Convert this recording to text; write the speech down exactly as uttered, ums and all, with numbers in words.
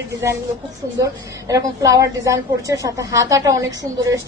Design গুলো খুব সুন্দর, এরকম ফ্লাওয়ার ডিজাইন পড়ছে, সাথে হাতাটা অনেক সুন্দর এসেছে।